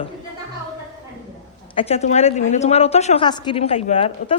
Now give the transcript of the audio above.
আচ্ছা, তোমারে দিমুনে, তোমার অত শখ আইসক্রিম খাইবার, অত।